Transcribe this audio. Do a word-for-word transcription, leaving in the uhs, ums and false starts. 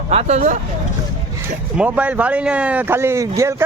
આ તો જો. મોબાઈલ ફાડીને ખાલી ગેલ.